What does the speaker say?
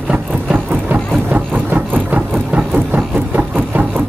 (no speech)